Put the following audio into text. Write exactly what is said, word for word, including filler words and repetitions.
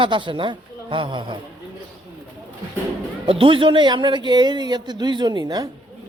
আসে না? হ্যাঁ হ্যাঁ হ্যাঁ, ও দুইজনেই আপনারা কি এই এরিয়াতে দুইজনই না?